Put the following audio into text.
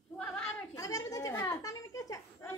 ᱟᱞᱮ ᱵᱮᱨ ᱫᱚ ᱪᱮᱫ ᱛᱟᱢᱤ ᱢᱮ ᱪᱮᱫ?